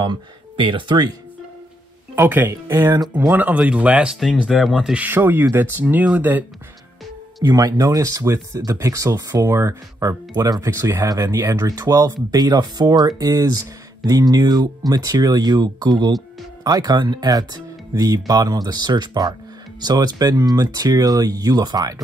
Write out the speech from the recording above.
Beta 3. Okay, and one of the last things that I want to show you that's new that you might notice with the Pixel 4 or whatever Pixel you have and the Android 12 Beta 4 is the new Material You Google icon at the bottom of the search bar. So it's been Material Ulified.